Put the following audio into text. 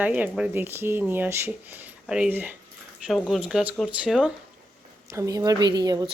তাই একবার দেখিয়েই নিয়ে আসি। আর এই যে সব গোছগাছ করছে ও, আমি এবার বেরিয়ে যাবো।